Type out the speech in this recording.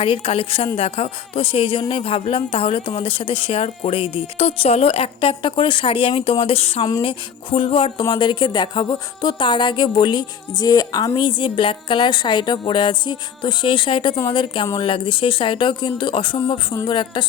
শাড়ির কালেকশান দেখাও, তো সেই জন্যই ভাবলাম তাহলে তোমাদের সাথে শেয়ার করেই দিই। তো চলো একটা একটা করে শাড়ি আমি তোমাদের সামনে খুলবো আর তোমাদেরকে দেখাবো। তো তার আগে বলি যে আমি যে ব্ল্যাক কালার শাড়িটা পরে আছি, তো সেই শাড়িটা তোমাদের কেমন লাগছে? সেই শাড়িটাও কিন্তু অসম্ভব সুন্দর একটা।